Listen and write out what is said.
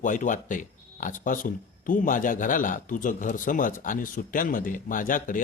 वाईट वाटतंय. आजपासून तू माझ्या घराला तुझं घर समज आणि सुट्ट्यांमध्ये माझ्याकडे.